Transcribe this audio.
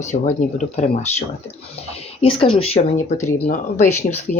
Сьогодні буду перемащувати. І скажу, що мені потрібно. Вишню свої.